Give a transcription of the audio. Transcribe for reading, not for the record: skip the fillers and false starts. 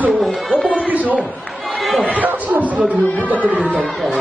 엄마가 계셔. 나 화장실 없어가지고 못 닦아드린다니까.